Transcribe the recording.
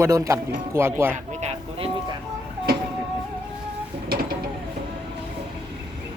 วโดนกัดอยู่กลัวกลัว ไม่กัดโกลเด้นไม่กัด